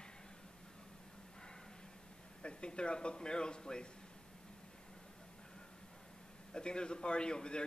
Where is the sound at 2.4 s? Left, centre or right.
Left.